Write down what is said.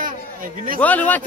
गोल हुआ।